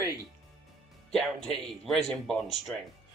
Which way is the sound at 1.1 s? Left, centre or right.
Centre.